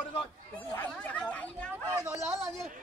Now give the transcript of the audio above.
Được rồi. Rồi lớn lên như.